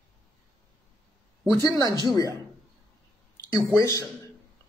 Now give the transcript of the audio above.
Within Nigeria equation.